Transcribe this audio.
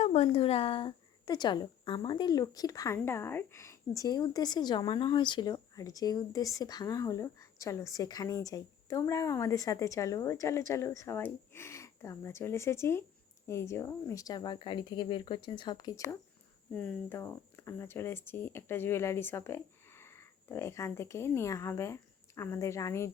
বন্ধুরা, তো চলো আমাদের লক্ষ্মীর ভাণ্ডার যে উদ্দেশ্যে জমানো হয়েছিল আর যে উদ্দেশ্যে ভাঙা হলো, চলো সেখানেই যাই। তোমরাও আমাদের সাথে চলো, চলো চলো সবাই। তো আমরা চলে এসেছি। এই যে মিস্টার বাগ গাড়ি থেকে বের করছেন সব কিছু। তো আমরা চলে এসেছি একটা জুয়েলারি শপে। তো এখান থেকে নেওয়া হবে আমাদের রানীর।